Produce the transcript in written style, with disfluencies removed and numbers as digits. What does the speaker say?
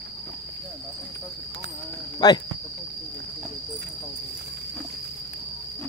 Pais.